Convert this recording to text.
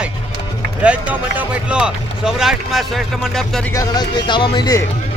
રેતનો મંડપ એટલો સૌરાષ્ટ્રમાં શ્રેષ્ઠ મંડપ તરીકે ગણતરી થવા માંડી.